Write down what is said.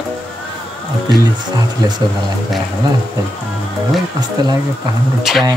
त्यसले साथीलाई सोध्न लागिरहेको होला। कस्तो लाग्यो त हाम्रो?